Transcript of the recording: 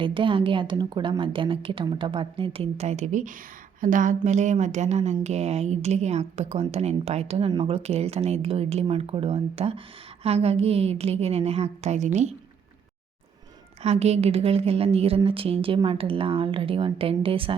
ಹಾಗೆ ಅದನ್ನು ಕೂಡ ಮಧ್ಯಾಹ್ನಕ್ಕೆ ಟೊಮೊಟೊ ಬಾತ್ನೇ ತಿಂತಾಯಿದ್ದೀವಿ. ಅದಾದಮೇಲೆ ಮಧ್ಯಾಹ್ನ ನನಗೆ ಇಡ್ಲಿಗೆ ಹಾಕಬೇಕು ಅಂತ ನೆನಪಾಯಿತು. ನನ್ನ ಮಗಳು ಕೇಳ್ತಾನೆ ಇದ್ಲು ಇಡ್ಲಿ ಮಾಡಿಕೊಡು ಅಂತ. ಹಾಗಾಗಿ ಇಡ್ಲಿಗೆ ನೆನೆ ಹಾಕ್ತಾಯಿದ್ದೀನಿ. ಹಾಗೆ ಗಿಡಗಳಿಗೆಲ್ಲ ನೀರನ್ನು ಚೇಂಜೇ ಮಾಡಿರಲ್ಲ, ಆಲ್ರೆಡಿ ಒಂದು 10 ಡೇಸ್.